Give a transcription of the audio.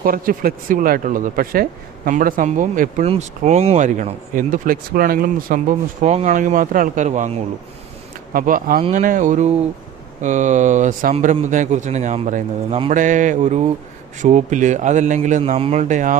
കുറച്ച് ഫ്ലെക്സിബിളായിട്ടുള്ളത്. പക്ഷേ നമ്മുടെ സംഭവം എപ്പോഴും സ്ട്രോങ്ങുമായിരിക്കണം. എന്ത് ഫ്ലെക്സിബിളാണെങ്കിലും സംഭവം സ്ട്രോങ് ആണെങ്കിൽ മാത്രമേ ആൾക്കാർ വാങ്ങുകയുള്ളൂ. അപ്പോൾ അങ്ങനെ ഒരു സംരംഭത്തിനെക്കുറിച്ചാണ് ഞാൻ പറയുന്നത്. നമ്മുടെ ഒരു ഷോപ്പിൽ അതല്ലെങ്കിൽ നമ്മളുടെ ആ.